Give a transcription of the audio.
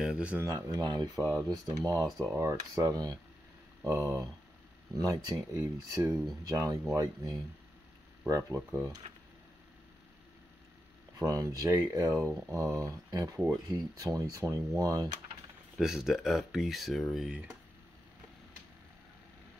Yeah, this is not the 95. This is the Mazda RX-7 1982 Johnny Lightning replica from JL Import Heat 2021. This is the FB series.